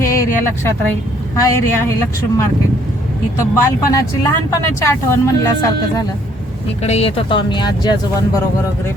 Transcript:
हे एरिया लक्षात राहील. हा एरिया आहे लक्ष्मी मार्केट. इथं बालपणाची, लहानपणाची आठवण म्हणल्यासारखं झालं. इकडे येत होतो आम्ही आजी आजोबांबरोबर वगैरे.